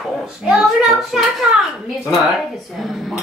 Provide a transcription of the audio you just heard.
Jag vill också ha sån. Sån här.